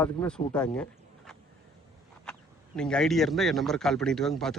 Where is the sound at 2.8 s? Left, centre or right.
Centre.